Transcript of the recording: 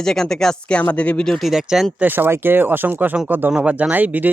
যেখান থেকে আজকে আমাদের এই ভিডিওটি দেখছেন, তো সবাইকে অসংখ্য অসংখ্য ধন্যবাদ জানাই। ভিডিও।